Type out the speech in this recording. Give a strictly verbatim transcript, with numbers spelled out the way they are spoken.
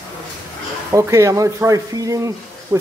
Okay, I'm gonna try feeding with